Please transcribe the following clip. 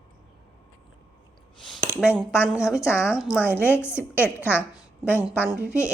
แบ่งปันค่ะพี่จ๋าหมายเลข 11 ค่ะ แบ่งปันพี่ๆ